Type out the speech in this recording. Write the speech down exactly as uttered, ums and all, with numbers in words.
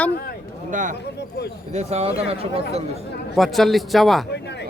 না, এদের চাওয়া দাম একশো পঁয়তাল্লিশ। পঁয়তাল্লিশ চাওয়া।